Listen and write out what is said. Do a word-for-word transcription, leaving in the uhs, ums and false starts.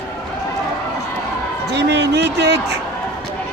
ジミーニーキック。